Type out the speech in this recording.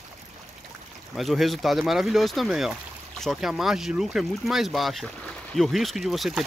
Mas o resultado é maravilhoso também, ó. Só que a margem de lucro é muito mais baixa. E o risco de você ter